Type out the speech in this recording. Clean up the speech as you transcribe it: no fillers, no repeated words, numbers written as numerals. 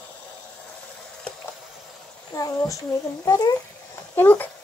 Now we wash them even better. Hey, look.